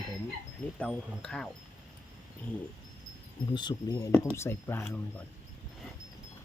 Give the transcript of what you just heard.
ผมอันนี้เตาหุงข้าว นี่ ไม่รู้สุกหรือไงเดี๋ยวผมใส่ปลาลงไปก่อน